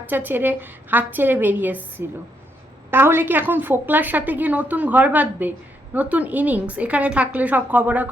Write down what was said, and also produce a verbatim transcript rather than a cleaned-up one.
বাচ্চা ছেড়ে হাত ছেড়ে বেরিয়ে এসেছিলো। তাহলে কি এখন ফোকলার সাথে গিয়ে নতুন ঘর বাঁধবে, নতুন ইনিংস? এখানে থাকলে সব খবরা।